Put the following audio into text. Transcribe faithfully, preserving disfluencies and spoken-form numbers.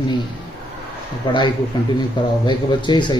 अपनी पढ़ाई को कंटिन्यू कराओ। भाई के बच्चे ही सही।